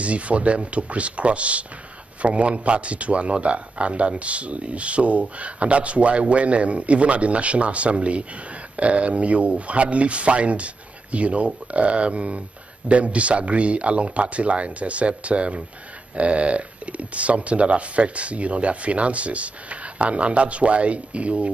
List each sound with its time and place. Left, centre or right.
0.0 s speech: right